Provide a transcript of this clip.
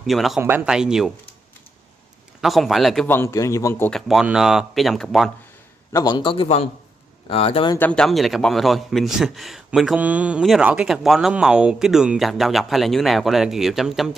Nhưng mà nó không bám tay nhiều. Nó không phải là cái vân kiểu như vân của carbon, cái dòng carbon. Nó vẫn có cái vân chấm chấm chấm như là carbon vậy thôi. Mình không nhớ rõ cái carbon nó màu cái đường dọc dọc dọc hay là như thế nào, còn đây là cái kiểu chấm chấm.